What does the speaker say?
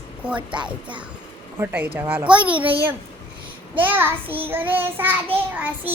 ખોટાઈ જાઓ. ખોટાઈ જાવ, હાલો. કોઈ નહીં નહીં એમ. દેવાસી ગણેશા દેવાસી.